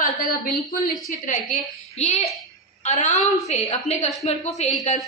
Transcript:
साल तक आप बिल्कुल निश्चित रह के ये आराम से अपने कस्टमर को सेल कर।